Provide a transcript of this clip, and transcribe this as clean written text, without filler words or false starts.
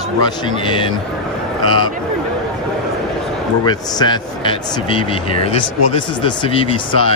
Rushing in. We're with Seth at Civivi here. This is the Civivi side.